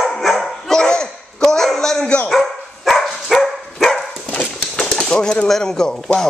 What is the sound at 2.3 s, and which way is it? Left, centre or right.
Dog, centre.